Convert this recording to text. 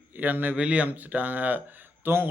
என்னை வெளியே அனுப்பிச்சிட்டாங்க.